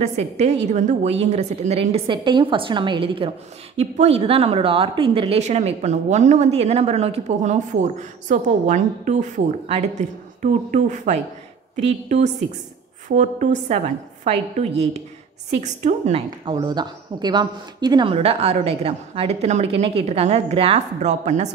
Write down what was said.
Set, இது வந்து ஒய்ங்கிற set. இந்த ரெண்டு செட்டையும் ஃபஸ்ட்டு நம்ம எழுதிக்கிறோம். இப்போ இதுதான் நம்மளோட R2. இந்த ரிலேஷனை மேக் பண்ணும். ஒன்று வந்து எந்த நம்பரை நோக்கி போகணும்? 4. ஸோ அப்போ 1 2 4, அடுத்து 2 2 5, 3 2 6, 4 2 7, 5 2 8, 6 2 9, அவ்வளோதான். ஓகேவா? இது நம்மளோட ஆரோ டயக்ராம். அடுத்து நம்மளுக்கு என்ன கேட்டிருக்காங்க? கிராஃப் ட்ரா பண்ண.